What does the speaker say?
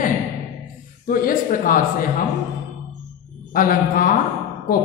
तो इस प्रकार से हम अलंकार को।